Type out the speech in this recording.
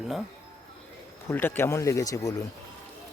না? ফুলটা কেমন লেগেছে বলুন।